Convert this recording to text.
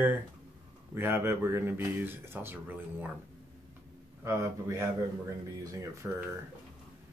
We have it. We're going to be using. It's also really warm, but we have it, and we're going to be using it for.